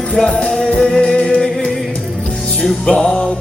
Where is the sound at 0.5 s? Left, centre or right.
Centre.